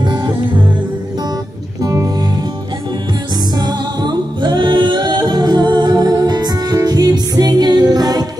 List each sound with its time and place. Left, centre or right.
0.0 s music: right
1.8 s music: right
3.5 s music: right